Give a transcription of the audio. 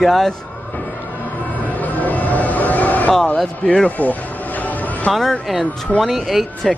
Guys. Oh, that's beautiful. 128 tickets.